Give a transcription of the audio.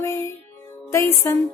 तै संत.